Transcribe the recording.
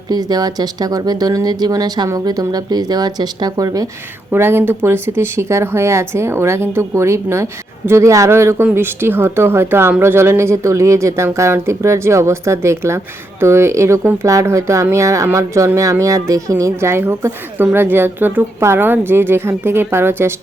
Please দেওয়ার চেষ্টা করবে। দৈনন্দিন জীবনের সামগ্রী তোমরা প্লিজ দেওয়ার চেষ্টা করবে। ওরা কিন্তু পরিস্থিতির শিকার হয়ে আছে, ওরা কিন্তু গরিব নয়। যদি আরও এরকম বৃষ্টি হতো হয়তো আমরা জলের নিচে তলিয়ে যেতাম, কারণ ত্রিপুরার যে অবস্থা দেখলাম, তো এরকম ফ্লাড হয়তো আমি আর আমার জন্মে আমি আর দেখিনি। যাই হোক, তোমরা যতটুকু পারো, যে যেখান থেকে পারো চেষ্টা।